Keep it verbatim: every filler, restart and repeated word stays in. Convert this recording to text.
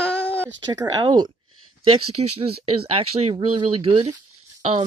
Let's check her out. The execution is, is actually really, really good. Um.